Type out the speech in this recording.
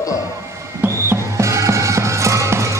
Club.